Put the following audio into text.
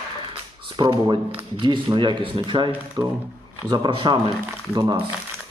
Спробувати дійсно якісний чай, то запрошаємо до нас.